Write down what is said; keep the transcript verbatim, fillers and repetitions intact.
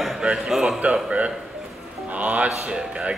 Bro, he fucked up, bro. Aw, shit. Gotta